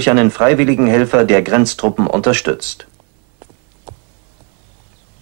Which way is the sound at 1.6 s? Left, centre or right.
Right.